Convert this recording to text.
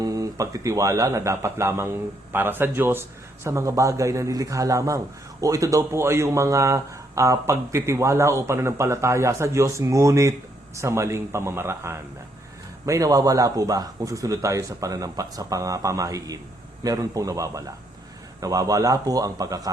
Pagtitiwala na dapat lamang para sa Diyos sa mga bagay na nilikha lamang. O ito daw po ay yung mga pagtitiwala o pananampalataya sa Diyos ngunit sa maling pamamaraan. May nawawala po ba kung susunod tayo sa pamahiin? Meron pong nawawala. Nawawala po ang pagkaka